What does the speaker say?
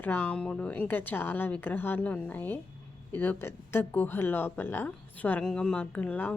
రాముడు, ఇంకా చాలా విగ్రహాలు ఉన్నాయి. ఇదో పెద్ద గుహ లోపల స్వరంగ మార్గంలా.